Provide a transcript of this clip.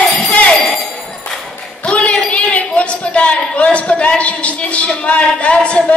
Hei! Bună vreme, gospodari, gospodari cinstiți și mari, dați-vă.